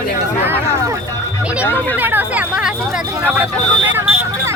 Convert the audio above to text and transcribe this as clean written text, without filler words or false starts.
Mini Kumbh મેળો છે આ મહાશિવરાત્રીનો. આપણે કુંભ મેળામાં તો નહોતા.